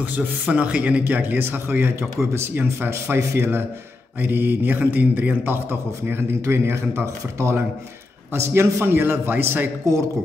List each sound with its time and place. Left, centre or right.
0.0 s speech: right
1.4 s a man's voice: right
8.8 s a man's voice: right